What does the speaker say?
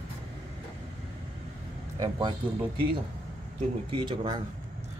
Em quay tương đối kỹ rồi, tương đối kỹ cho các bác rồi.